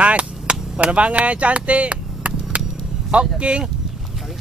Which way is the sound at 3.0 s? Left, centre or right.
Right.